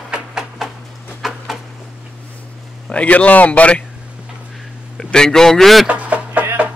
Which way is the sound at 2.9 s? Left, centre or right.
Left.